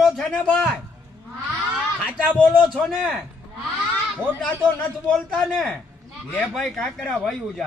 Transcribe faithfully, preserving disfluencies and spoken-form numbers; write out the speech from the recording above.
છે ને ભાઈ? સાચા બોલો છો ને? ખોટા તો નથી બોલતા ને? લે ભાઈ, કાકરા વયું.